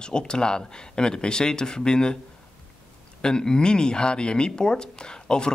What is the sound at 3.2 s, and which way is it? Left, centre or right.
Speech, centre.